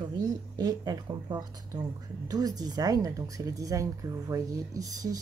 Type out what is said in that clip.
Et elle comporte donc 12 designs. Donc c'est les designs que vous voyez ici.